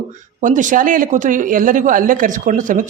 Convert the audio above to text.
ಒಂದು ಶಾಲೆಯಲ್ಲಿ ಕೂತು ಎಲ್ಲರಿಗೂ ಅಲ್ಲೇ ಕರೆಸಿಕೊಂಡು ಸಮೀಕ್ಷೆ.